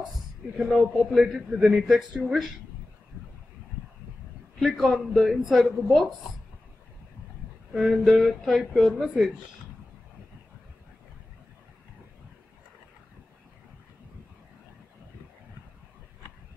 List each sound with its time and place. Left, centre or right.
0.6 s a man's voice: centre
4.6 s a man's voice: centre
7.7 s a man's voice: centre